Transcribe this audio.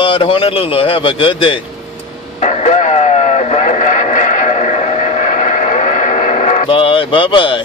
To Honolulu. Have a good day. Bye, bye, bye. Bye, bye, bye.